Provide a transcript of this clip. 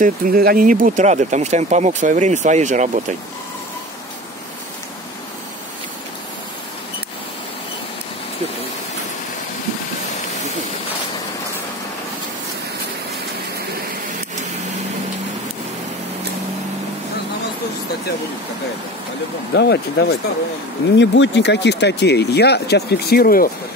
Они не будут рады, потому что я им помог в свое время своей же работой. Сейчас на вас тоже статья будет какая-то, по-любому. Давайте, давайте. Ну, не будет никаких статей. Я сейчас фиксирую.